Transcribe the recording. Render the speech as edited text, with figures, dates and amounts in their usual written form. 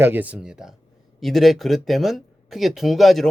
하겠습니다. 이들의 그릇됨은 크게 두 가지로.